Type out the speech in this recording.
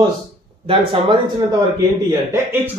దానికి సంబంధించినంత వరకు ఏంటి అంటే ఇట్స్.